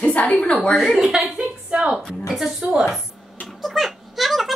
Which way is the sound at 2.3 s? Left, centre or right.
Centre.